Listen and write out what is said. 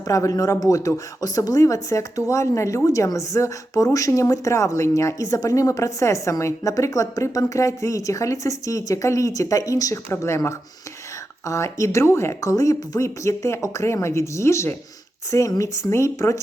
Правильну роботу. Особливо це актуально людям з порушеннями травлення і запальними процесами, наприклад, при панкреатиті, холециститі, коліті та інших проблемах. І друге, коли ви п'єте окремо від їжі, це міцний.